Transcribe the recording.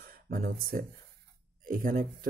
মানে হচ্ছে এখানে একটা।